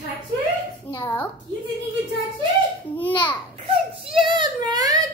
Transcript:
Touch it? No. You didn't even touch it? No. Good job, Max.